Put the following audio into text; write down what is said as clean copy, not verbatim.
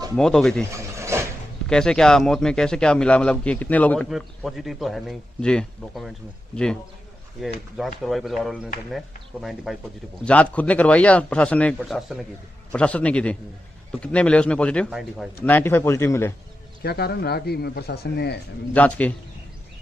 मौत हो गई थी। कैसे क्या मौत में कैसे क्या मिला, मतलब कि कितने लोग मौत में पॉजिटिव तो है नहीं जी डॉक्यूमेंट्स में जी। ये जांच करवाई परिवार वालों ने सबने, तो 95 पॉजिटिव हो। जांच खुद ने करवाई या प्रशासन ने? प्रशासन ने की थी। प्रशासन ने की थी। तो कितने मिले उसमें पॉजिटिव? 95। 95 पॉजिटिव मिले। क्या कारण रहा कि प्रशासन ने जांच की?